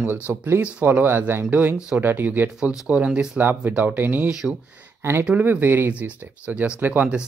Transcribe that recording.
So please follow as I am doing so that you get full score in this lab without any issue, and it will be very easy step. So just click on this.